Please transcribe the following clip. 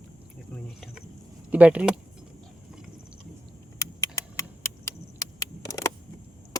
एक मिनिट. ती बॅटरी.